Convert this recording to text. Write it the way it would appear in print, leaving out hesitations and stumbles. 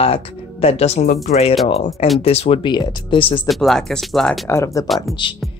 That doesn't look gray at all, and this would be it. This is the blackest black out of the bunch.